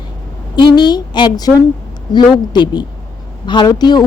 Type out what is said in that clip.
ইনি একজন লোকদেবী, ভারতীয়।